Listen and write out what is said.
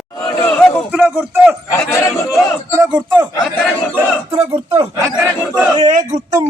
గుర్తుల గుర్తు, గుర్తుల గుర్తు, గుర్తుల గుర్తు, ఏ గుర్తు.